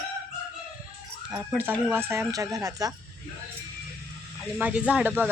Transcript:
पुढचा व्ह्यू असा आहे आमच्या घराचा. आणि माझी झाडं बघा.